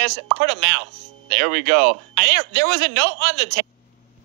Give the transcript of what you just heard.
Put a mouth. There we go. There was a note on the table.